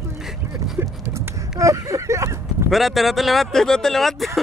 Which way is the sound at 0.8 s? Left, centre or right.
Right.